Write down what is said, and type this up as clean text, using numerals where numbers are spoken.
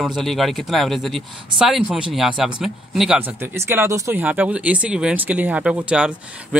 चली गाड़ी, कितना एवरेज दे रही है, सारी इन्फॉर्मेशन यहाँ से आप इसमें निकाल सकते हो। इसके अलावा दोस्तों यहाँ पे आपको एसी के वेंट्स के लिए यहाँ पे आपको 4